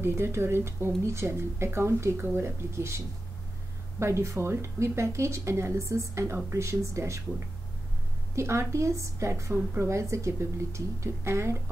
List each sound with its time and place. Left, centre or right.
0.0 s speech: right
4.0 s speech: right